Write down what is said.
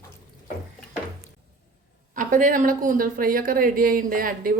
അപ്പോൾ ഇതേ നമ്മളെ കൂന്തൽ ഫ്രൈ ഒക്കെ റെഡി ആയിട്ടുണ്ട്. അടിപൊളി.